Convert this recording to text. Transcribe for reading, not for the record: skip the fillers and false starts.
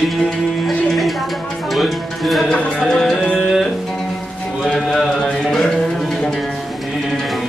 والدف ولا.